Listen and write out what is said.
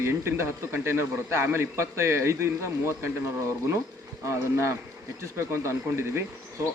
8ರಿಂದ 10 container ಬರುತ್ತೆ. ಆಮೇಲೆ 25ರಿಂದ 30 ಕಂಟೈನರ್ವರೆಗೂ ಅದನ್ನು ಹೆಚ್ಚಿಸಬೇಕು ಅಂತ ಅಂದ್ಕೊಂಡಿದ್ದೀವಿ. ಸೊ.